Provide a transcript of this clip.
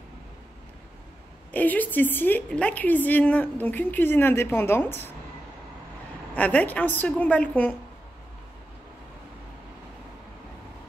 Et juste ici, la cuisine. Donc une cuisine indépendante avec un second balcon.